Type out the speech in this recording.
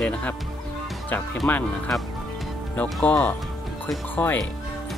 เลยนะครับ จากเพมั่นนะครับ แล้วก็ ค่อยๆ